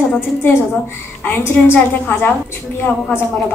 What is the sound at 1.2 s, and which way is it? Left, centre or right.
A woman's voice, left.